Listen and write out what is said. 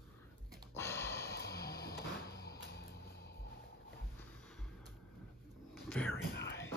Very nice.